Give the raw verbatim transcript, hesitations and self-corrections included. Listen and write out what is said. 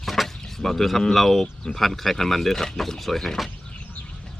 บ่าวเตอร์ครับเราพันไข่พันมันเด้อครับเดี๋ยวผมซอยให้